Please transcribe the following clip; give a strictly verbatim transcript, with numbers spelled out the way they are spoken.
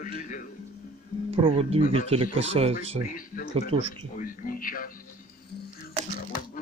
Провод двигателя касается катушки.